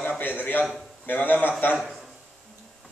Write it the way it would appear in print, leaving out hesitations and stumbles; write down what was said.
A apedrear, me van a matar.